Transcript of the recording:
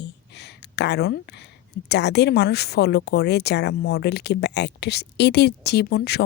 কারণ যাদের মানুষ ফলো করে, যারা মডেল কিংবা অ্যাক্ট্রেস, এদের জীবন।